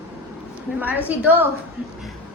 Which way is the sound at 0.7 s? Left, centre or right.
Centre.